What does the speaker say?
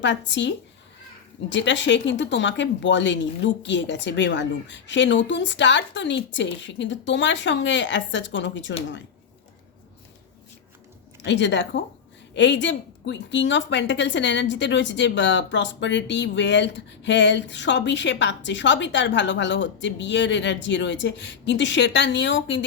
পাচ্ছি যেটা সে কিন্তু তোমাকে বলেনি, লুকিয়ে গেছে, বেমালুম। সে নতুন স্টার্ট তো নিচ্ছে, সে কিন্তু তোমার সঙ্গে অ্যাজ সাচ কোনো কিছু নয়। এই যে দেখো, এই যে কিং অফ পেন্টাকেলসের এনার্জিতে রয়েছে যে prosperity, wealth, health সবই সে পাচ্ছে, সবই তার ভালো ভালো হচ্ছে, বিয়ের এনার্জি রয়েছে, কিন্তু সেটা নিয়েও কিন্তু।